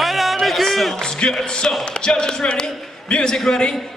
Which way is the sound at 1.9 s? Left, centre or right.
Centre.